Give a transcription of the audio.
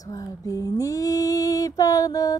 Sois béni par notre